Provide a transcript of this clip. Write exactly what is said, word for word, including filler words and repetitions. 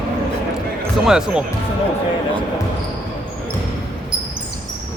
승호야, 승호.